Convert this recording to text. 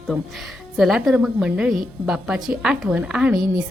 चला तर मग मंडळी, बाप्पाची आठवण आणि.